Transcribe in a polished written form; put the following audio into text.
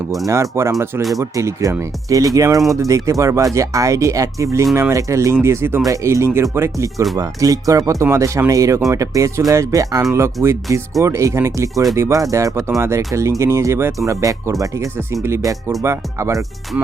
নেওয়ার পর আমরা চলে যাব টেলিগ্রামে। টেলিগ্রামের মধ্যে দেখতে পারবা যে ID active link নামের একটা লিঙ্ক দিয়েছি, তোমরা এই লিঙ্কের উপরে ক্লিক করবা। ক্লিক করার পর তোমাদের সামনে এরকম একটা পেজ চলে আসবে, আনলক উইথ ডিসকর্ড, এইখানে ক্লিক করে দিবা। দেওয়ার পর তোমাদের একটা লিঙ্কে নিয়ে যাবে, তোমরা ব্যাক করবা, ঠিক আছে? সিম্পলি ব্যাক করবা। আবার